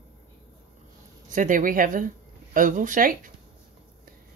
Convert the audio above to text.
So there we have an oval shape.